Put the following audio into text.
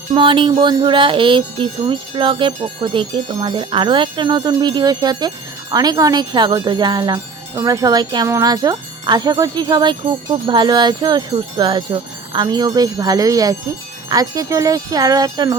Morning বন্ধুরা, ASD Sumit ব্লগের পক্ষ থেকে তোমাদের আরও একটা নতুন ভিডিওর সাথে অনেক অনেক স্বাগত জানালাম। তোমরা সবাই কেমন আছো? আশা করছি সবাই খুব খুব ভালো আছো ও সুস্থ আছো। আমিও বেশ ভালোই আছি। আজকে চলে এসেছি আরও একটা।